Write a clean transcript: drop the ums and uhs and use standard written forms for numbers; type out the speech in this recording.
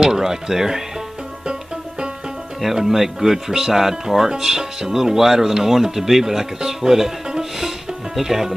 Right there. That would make good for side parts. It's a little wider than I want it to be, but I could split it. I think I have